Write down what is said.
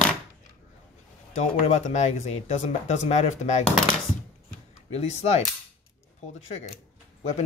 Don't worry about the magazine. It doesn't matter if the magazine is. Release slide. Pull the trigger. Weapon.